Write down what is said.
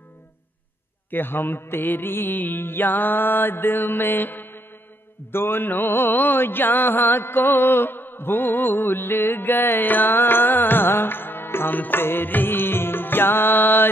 कि हम तेरी याद में दोनों जहां को भूल गया, हम तेरी याद।